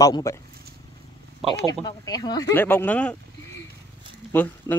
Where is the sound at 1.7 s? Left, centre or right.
Centre.